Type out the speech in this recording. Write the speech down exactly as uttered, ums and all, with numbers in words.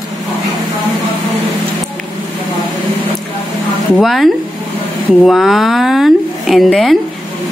One, one and then.